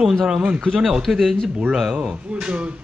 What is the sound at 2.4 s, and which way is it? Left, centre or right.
Speech, right.